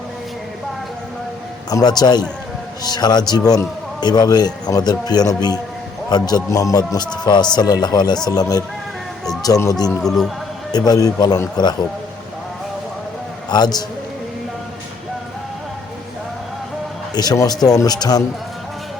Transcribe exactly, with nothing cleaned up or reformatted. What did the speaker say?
আমরা চাই সারা জীবন এভাবে আমাদের প্রিয় নবী হযরত মোহাম্মদ মুস্তফা সাল্লাল্লাহু আলাইহি সাল্লামের জন্মদিনগুলো এভাবেই পালন করা হোক। আজ এ সমস্ত অনুষ্ঠান।